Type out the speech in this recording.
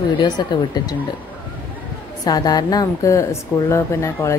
വീഡിയോസൊക്കെ വിട്ടിട്ടുണ്ട്. സാധാരണ നമുക്ക് സ്കൂളിൽ പിന്നെ കോളേജ്.